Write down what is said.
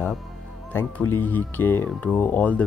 Thankfully, he drove all the